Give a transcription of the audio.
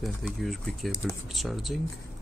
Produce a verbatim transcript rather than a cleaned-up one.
Then the U S B cable for charging.